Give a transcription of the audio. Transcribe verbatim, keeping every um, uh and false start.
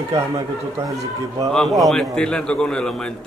Käymään tuota Helsinkiin vai aamulla mentiin lentokoneella mentiin.